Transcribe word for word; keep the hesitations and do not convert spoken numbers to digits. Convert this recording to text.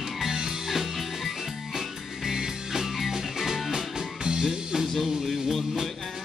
There is only one way.